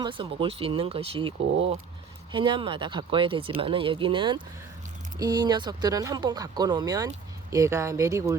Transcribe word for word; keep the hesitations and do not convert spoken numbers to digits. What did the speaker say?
심어서 먹을 수 있는 것이고 해년마다 가꿔야 되지만은 여기는 이 녀석들은 한번 갖고 놓으면 얘가 메리골드.